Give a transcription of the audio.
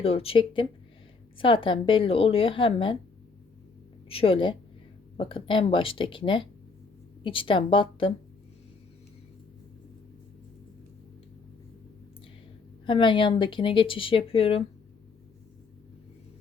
Doğru çektim. Zaten belli oluyor. Hemen şöyle bakın en baştakine içten battım. Hemen yanındakine geçiş yapıyorum.